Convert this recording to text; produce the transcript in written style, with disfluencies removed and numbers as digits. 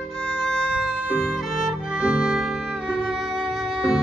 (no speech)